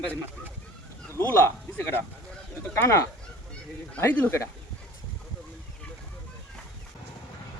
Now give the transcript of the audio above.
লুলা দিছে কেডা? এটা তো কানা ভারী দিল কেডা?